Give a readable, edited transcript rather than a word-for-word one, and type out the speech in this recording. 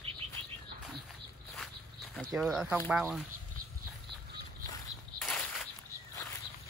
Mà chưa ở không bao.